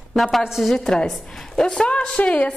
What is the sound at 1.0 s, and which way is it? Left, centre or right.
Speech, centre.